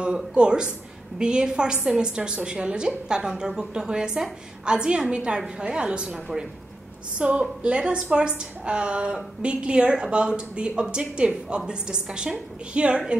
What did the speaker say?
Course BA first semester sociology, তাত অন্তৰ্ভুক্ত হৈ আছে। আজি আমি তাৰ বিষয়ে আলোচনা কৰিম। So let us first be clear about the objective of this discussion. Here in